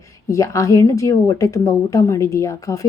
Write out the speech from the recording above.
ಆ ಹೆಣ್ಣು ಜೀವ ಹೊಟ್ಟೆ ತುಂಬ ಊಟ ಮಾಡಿದೀಯಾ? ಕಾಫಿ.